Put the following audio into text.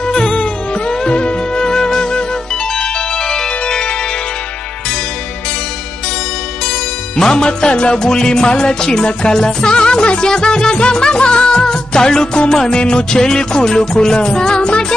మమతల ఉలి మలచిన కల సామజవరగమన తళుకుమనెను చెలి కులుకుల. సామజ.